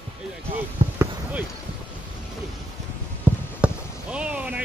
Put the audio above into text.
Good. Oh, nice.